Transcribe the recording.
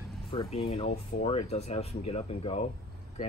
For it being an 04, it does have some get up and go.